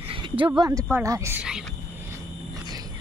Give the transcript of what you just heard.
जो बंद पड़ा है इस टाइम।